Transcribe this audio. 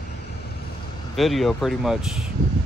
Video pretty much.